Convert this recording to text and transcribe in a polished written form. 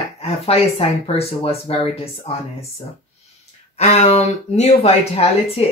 A fire sign person was very dishonest. New vitality.